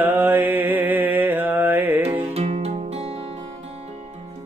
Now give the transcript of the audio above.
आए आए।